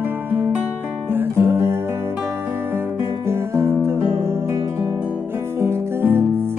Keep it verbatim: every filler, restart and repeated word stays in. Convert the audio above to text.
La gioia del mio canto, la fortezza.